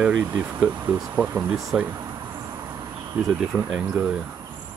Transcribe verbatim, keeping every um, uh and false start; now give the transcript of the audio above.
Very difficult to spot from this side. This is a different angle. Yeah.